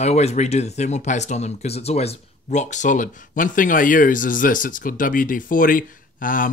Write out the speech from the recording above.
I always redo the thermal paste on them because it's always rock solid. One thing I use is this. It's called WD-40.